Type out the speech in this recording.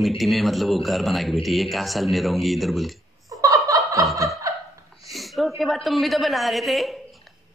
मिट्टी में मतलब वो घर बना के बैठी है, 1 साल में रहूंगी इधर बोल के। तो उसके बाद तुम भी तो बना रहे थे।